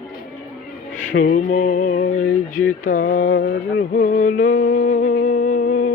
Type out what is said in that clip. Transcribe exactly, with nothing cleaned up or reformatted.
সময় যে তার হলো।